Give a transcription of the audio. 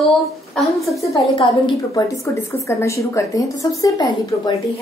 तो हम सबसे पहले कार्बन की प्रॉपर्टीज को डिस्कस करना शुरू करते हैं। तो सबसे पहली प्रॉपर्टी